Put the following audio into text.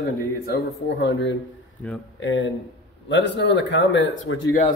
It's over 400. Yep. And let us know in the comments what you guys